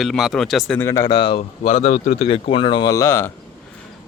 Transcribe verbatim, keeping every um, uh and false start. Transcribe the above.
వెళ్ళి మాత్రం వచ్చేస్తాయి, ఎందుకంటే అక్కడ వరద ఉధృతి ఎక్కువ ఉండడం వల్ల.